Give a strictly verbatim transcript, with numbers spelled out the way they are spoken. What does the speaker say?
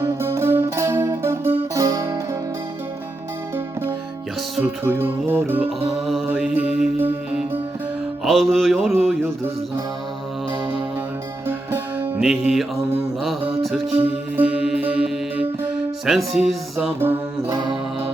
Yas tutuyor ay, ağlıyor yıldızlar. Neyi anlatır ki sensiz zamanlar?